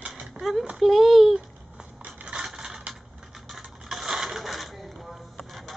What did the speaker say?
I'm playing.